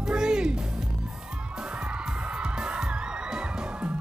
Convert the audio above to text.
Free!